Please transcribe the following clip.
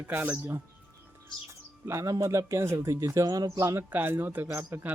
કાલે જ જાઉં. પ્લાન મતલબ કેન્સલ થઈ ગયો. જવાનો પ્લાન જ કાલનો હતો કે આપણે કાલે.